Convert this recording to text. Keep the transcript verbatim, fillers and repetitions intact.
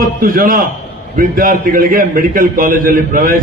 ಇಪ್ಪತ್ತು ಜನ ವಿದ್ಯಾರ್ಥಿಗಳಿಗೆ ಮೆಡಿಕಲ್ ಕಾಲೇಜಲ್ಲಿ ಪ್ರವೇಶ.